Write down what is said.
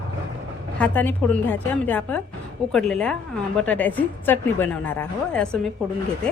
हाताने फोडून घ्यायचे, म्हणजे आपण उकडलेल्या बटाट्याची चटणी बनवणार आहोत. असं मी फोडून घेते.